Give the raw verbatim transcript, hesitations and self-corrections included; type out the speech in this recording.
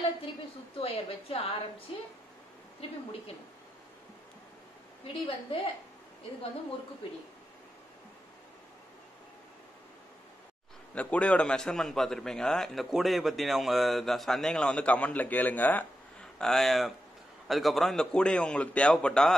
திருப்பி சுத்து ஒயர் வச்சு ஆரம்பிச்சு திருப்பி முடிக்கணும். பிடி வந்து இதுக்கு வந்து முறுக்கு பிடி. இந்த கூடையோட மெஷர்மெண்ட் பார்த்துருப்பீங்க. இந்த கூடையை பற்றின உங்கள் சந்தேகங்களை வந்து கமெண்ட்டில் கேளுங்க. அதுக்கப்புறம் இந்த கூடையை உங்களுக்கு தேவைப்பட்டால்.